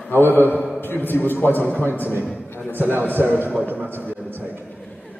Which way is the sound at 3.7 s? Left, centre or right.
Right.